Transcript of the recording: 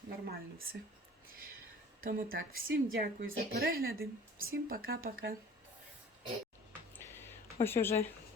Нормально все. Тому так, всім дякую за перегляди, всім пока-пока. Ось уже.